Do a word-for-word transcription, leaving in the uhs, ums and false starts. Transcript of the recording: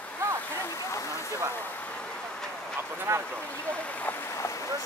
야, 계란이 깨고. 아빠.